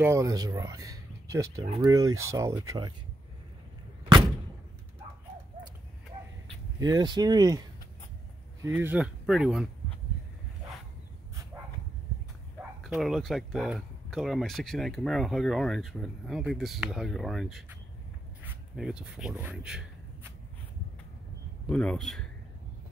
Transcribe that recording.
Solid as a rock. Just a really solid truck. Yes, sirree. She's a pretty one. Color looks like the color on my 69 Camaro Hugger Orange, but I don't think this is a Hugger Orange. Maybe it's a Ford Orange. Who knows?